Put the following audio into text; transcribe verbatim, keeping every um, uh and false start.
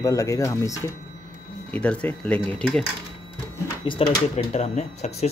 लगेगा, हम इसके इधर से लेंगे, ठीक है। इस तरह से प्रिंटर हमने सक्सेस।